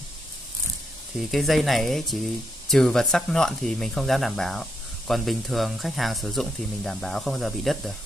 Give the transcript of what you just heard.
Thì cái dây này ấy, chỉ trừ vật sắc nhọn thì mình không dám đảm bảo, còn bình thường khách hàng sử dụng thì mình đảm bảo không bao giờ bị đứt được.